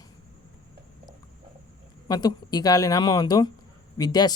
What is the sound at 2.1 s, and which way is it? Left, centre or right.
Speech, centre.